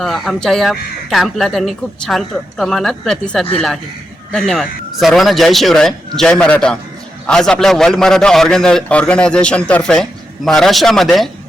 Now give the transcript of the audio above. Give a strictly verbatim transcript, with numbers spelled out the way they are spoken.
आमच्या या कॅम्पला त्यांनी खूप छान प्र प्रमाणात प्रतिसाद दिला आहे. धन्यवाद. सर्वांना जय शिवराय, जय मराठा. आज आपल्या वर्ल्ड मराठा ऑर्गनाय ऑर्गनायझेशनतर्फे महाराष्ट्रामध्ये.